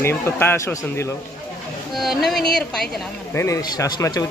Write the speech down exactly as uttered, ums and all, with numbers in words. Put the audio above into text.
नेमकं काय आश्वासन दिलं? अ, नवीन इयर पाहिजे आम्हाला. नाही नाही, शासनाच्या.